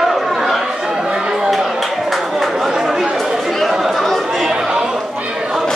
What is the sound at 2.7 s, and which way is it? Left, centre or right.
Chatter, centre.